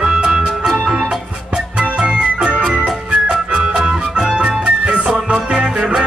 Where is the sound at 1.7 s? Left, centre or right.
Right.